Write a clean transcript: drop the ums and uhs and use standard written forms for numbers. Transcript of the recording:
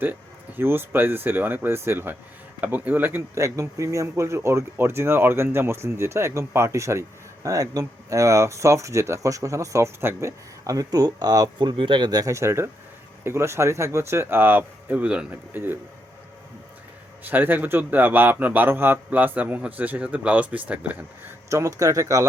Huge প্রাইসে sell হয়, অনেক প্রাইসে সেল হয়। এবং এগুলো কিন্তু একদম প্রিমিয়াম কোয়ালিটির original organza muslin, যেটা একদম পার্টি শাড়ি, হ্যাঁ, একদম সফট, যেটা খসখসানো সফট থাকবে। আমি একটু ফুল ভিউটাকে দেখাই শাড়িটার। এগুলো শাড়ি থাকবে হচ্ছে এই ধরেন, এই যে শাড়ি থাকবে 14 বা আপনার 12 হাত প্লাস, এবং হচ্ছে সেই সাথে ব্লাউজ পিস থাকবে। দেখেন চমৎকার একটা কালার।